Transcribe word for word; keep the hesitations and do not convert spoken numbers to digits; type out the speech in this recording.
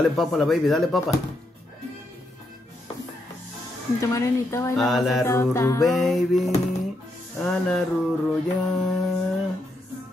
Dale papa a la baby, dale papa. Tu Marianita baila. A la Ruru baby, a la Ruru ya.